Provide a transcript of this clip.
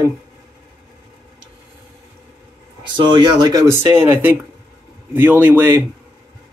So yeah, like I was saying, I think the only way